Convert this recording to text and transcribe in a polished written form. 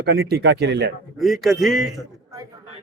टीका केलेली आहे. मी कधी